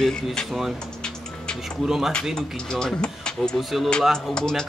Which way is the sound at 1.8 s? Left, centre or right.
Centre.